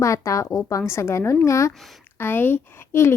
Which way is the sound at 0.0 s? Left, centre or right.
Left.